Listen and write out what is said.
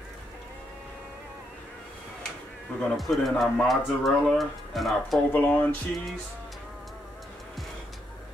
We're going to put in our mozzarella and our provolone cheese.